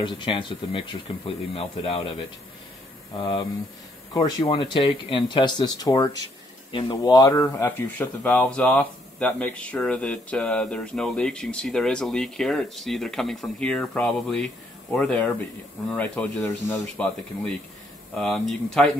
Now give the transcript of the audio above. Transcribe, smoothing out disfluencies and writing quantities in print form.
There's a chance that the mixture's completely melted out of it. Of course, you want to take and test this torch in the water after you've shut the valves off. That makes sure that there's no leaks. You can see there is a leak here. It's either coming from here probably or there, but remember I told you there's another spot that can leak. You can tighten